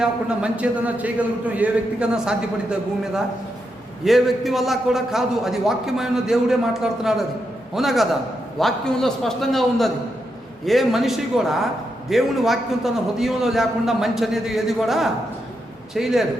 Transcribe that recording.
లేకుండా మంచి ఏదైనా చేయగలుగుతాం ఏ వ్యక్తికైనా సాధ్యపడిద్దా భూమి మీద? ఏ వ్యక్తి వల్ల కూడా కాదు. అది వాక్యమైన దేవుడే మాట్లాడుతున్నాడు అది, అవునా కదా? వాక్యంలో స్పష్టంగా ఉంది అది. ఏ మనిషి కూడా దేవుని వాక్యం తన హృదయంలో లేకుండా మంచి అనేది ఏది కూడా చేయలేరు.